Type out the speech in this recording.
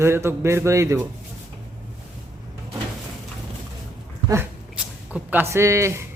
ধরে তো বের করেই দেবো। খুব কাছে।